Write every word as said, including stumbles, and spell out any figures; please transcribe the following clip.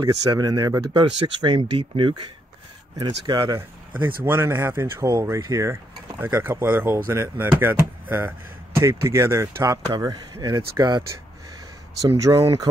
To get seven in there, but about a six frame deep nuc, and it's got a, I think it's a one and a half inch hole right here. I've got a couple other holes in it, and I've got uh, taped together top cover, and it's got some drone.